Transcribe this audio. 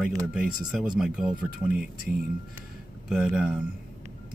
Regular basis. That was my goal for 2018. But